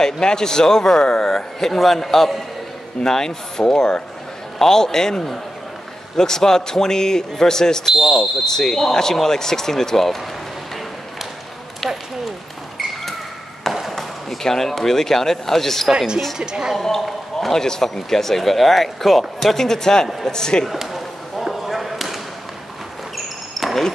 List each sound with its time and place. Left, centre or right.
0.0 s speech: centre
7.9 s speech: centre
8.5 s speech: centre
13.9 s speech: centre
16.3 s a woman's voice: centre
17.0 s speech: centre
20.6 s basketball bounce: centre